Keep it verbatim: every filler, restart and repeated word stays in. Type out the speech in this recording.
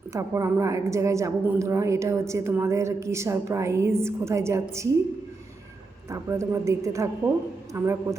তারপর আমরা এক জায়গায় যাব বন্ধুরা। এটা হচ্ছে তোমাদের কি সারপ্রাইজ, কোথায় যাচ্ছি তারপরে তোমরা দেখতে থাকো আমরা কোথায়।